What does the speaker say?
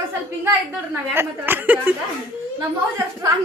ಸ್ವಲ್ಪ ಹಿಂಗ ಇದ್ದಳ್ರಿ, ನಾವ್ ಹೆಂಗ್ ಮಾತಾಡಕತ್ತೀವಿ ಹಂಗ. ನಮ್ಮ ಅವ್ವ ಸ್ಟ್ರಾಂಗ್.